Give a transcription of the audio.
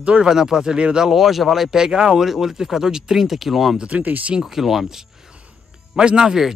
Vai na prateleira da loja, vai lá e pega um eletrificador de 30 km, 35 km. Mas na verdade,